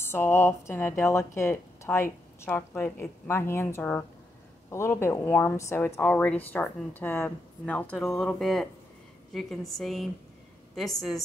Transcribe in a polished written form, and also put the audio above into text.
Soft and a delicate type chocolate. My hands are a little bit warm, so it's already starting to melt it a little bit. As you can see, this is